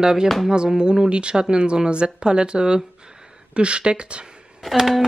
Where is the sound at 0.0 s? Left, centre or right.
Centre.